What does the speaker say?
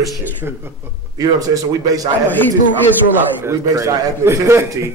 Christian. You know what I'm saying? So we base our I'm a Hebrew Israelite. We base our ethnicity.